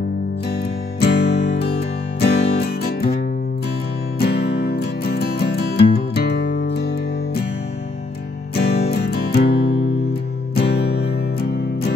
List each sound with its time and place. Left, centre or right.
0.5 s music: left
4.2 s music: left
8.5 s music: left